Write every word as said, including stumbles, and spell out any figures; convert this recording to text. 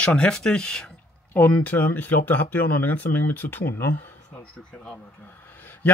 Schon heftig und ähm, ich glaube, da habt ihr auch noch eine ganze Menge mit zu tun, ne? Ist noch ein Stückchen Arbeit, ja.